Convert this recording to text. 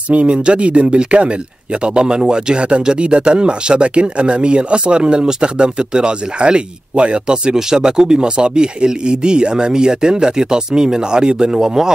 تصميم جديد بالكامل يتضمن واجهة جديدة مع شبك أمامي أصغر من المستخدم في الطراز الحالي، ويتصل الشبك بمصابيح LED أمامية ذات تصميم عريض ومعاصر.